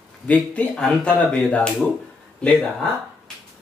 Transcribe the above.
వ్యక్తి అంతర భేదాలు లేదా.